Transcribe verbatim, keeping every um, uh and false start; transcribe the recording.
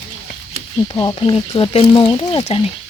คุณพ่อเพิ่นก็เกิดเป็นโมเด้อจ้ะนี่